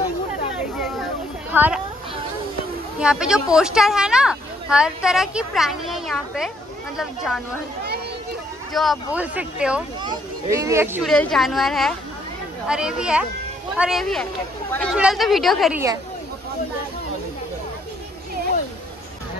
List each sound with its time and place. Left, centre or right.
0.6 s a sound: centre
3.0 s speech: centre
8.7 s speech: centre
10.0 s speech: centre